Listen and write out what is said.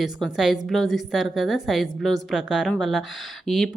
చేసుకొని size blouse ఇస్తారు కదా, సైజ్ బ్లౌజ్ ప్రకారం వాళ్ళ ఈ.